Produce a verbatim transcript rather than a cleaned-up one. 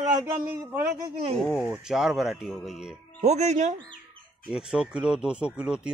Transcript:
लहजा में ये फर्क है कि नहीं? ओ, चार वैरायटी हो गई है। हो गई ना। एक सौ किलो, दो सौ किलो, तीन।